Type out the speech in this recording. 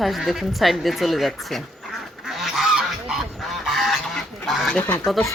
হাঁস দেখুন সাইড দিয়ে চলে যাচ্ছে। দেখুন কত।